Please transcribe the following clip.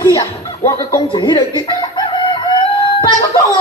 去啊！我阁讲一个彼个你，别阁讲。